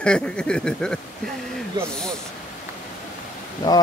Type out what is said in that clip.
No.